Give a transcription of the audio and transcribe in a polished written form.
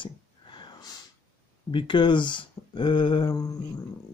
Because.